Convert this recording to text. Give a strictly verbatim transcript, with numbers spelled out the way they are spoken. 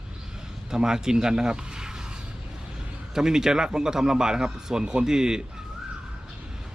ทำมาหากินกันนะครับ ถ้าไม่มีใจรักมันก็ทำลำบากนะครับ ส่วนคนที่